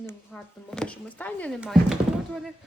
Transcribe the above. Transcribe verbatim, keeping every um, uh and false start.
В гарному, гарному стані, немає порваних.